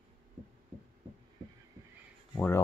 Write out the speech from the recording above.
What else?